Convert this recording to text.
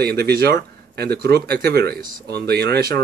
Individual and Group Activities on the International